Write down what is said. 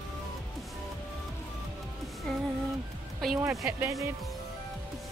Oh, you want a pet bed, babe?